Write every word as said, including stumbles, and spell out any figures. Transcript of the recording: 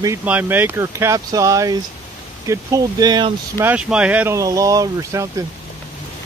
Meet my maker, capsize, get pulled down, smash my head on a log or something.